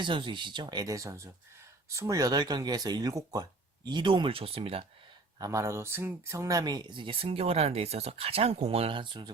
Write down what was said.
선수이시죠? 에델 선수. 28경기에서 7골 2도움을 줬습니다. 아마도 성남이 이제 승격을 하는 데 있어서 가장 공헌을 한 선수.